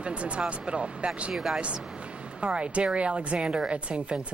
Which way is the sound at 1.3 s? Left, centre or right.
Centre.